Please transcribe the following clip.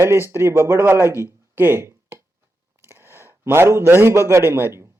સ્ત્રી બબડવા લાગી કે મારું દહીં બગાડી માર્યું.